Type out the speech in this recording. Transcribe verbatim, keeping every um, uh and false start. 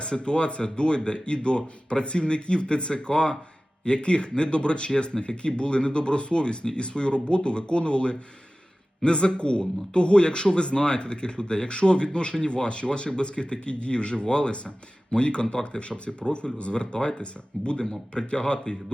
Ситуація дойде і до працівників Т Ц К, яких недоброчесних, які були недобросовісні і свою роботу виконували незаконно. Того, якщо ви знаєте таких людей, якщо в відношенні вас чи ваших близьких такі дії вживалися, мої контакти в шапці профілю, звертайтеся, будемо притягати їх до.